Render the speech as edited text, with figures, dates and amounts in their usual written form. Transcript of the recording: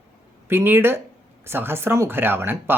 പിന്നീട് സഹസ്രമുഖരാവണൻ.